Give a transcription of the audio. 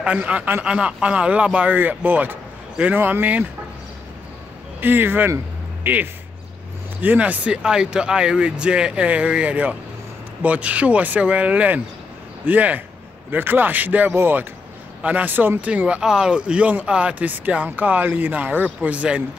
And elaborate about. You know what I mean? Even if yuh nuh see eye to eye wid JA Radio, but show seh well then, yeah, di clash deh bout. And a something weh all young artists can call in and represent.